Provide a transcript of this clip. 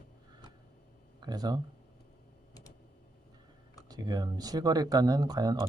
그래서 지금 실거래가는 과연